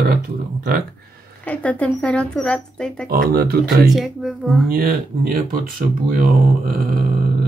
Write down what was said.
Temperaturą, tak? Ale ta temperatura tutaj tak One tutaj jakby było. Nie potrzebują.